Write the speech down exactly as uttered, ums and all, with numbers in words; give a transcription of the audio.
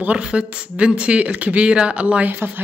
غرفة بنتي الكبيرة، الله يحفظها.